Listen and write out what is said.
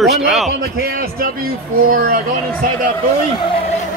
One lap on the KSW for going inside that buoy.